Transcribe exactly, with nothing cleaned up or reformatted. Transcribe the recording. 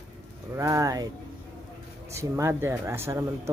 Alright. Si Mother, asa naman to?